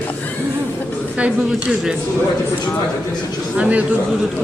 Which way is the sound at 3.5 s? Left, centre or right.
Centre.